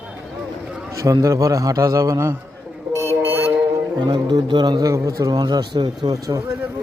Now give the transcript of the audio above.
সন্ধ্যের পরে হাঁটা যাবে না, অনেক দূর দূরান্ত থেকে প্রচুর মানুষ আসছে, দেখতে পাচ্ছ।